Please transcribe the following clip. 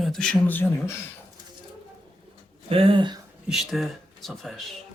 Evet, ışığımız yanıyor. Ve işte Zafer.